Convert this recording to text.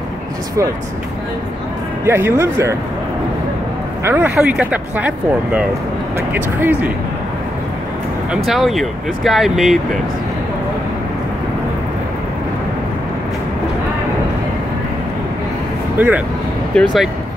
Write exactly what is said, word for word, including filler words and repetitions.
He just floats. Yeah, he lives there. I don't know how he got that platform though. Like, it's crazy. I'm telling you, this guy made this. Look at that. There's like